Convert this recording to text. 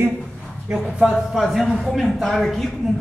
Eu fazendo um comentário aqui, não.